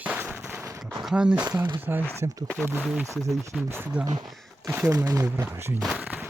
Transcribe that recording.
Капкани ставить зайцям, то ходить, дивиться за їхніми слідами. Таке в мене враження.